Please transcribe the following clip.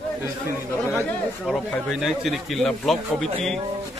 Tei chini loge oro phaibainai chini Killa Block Committee.